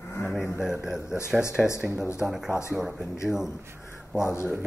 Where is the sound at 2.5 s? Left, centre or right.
Left.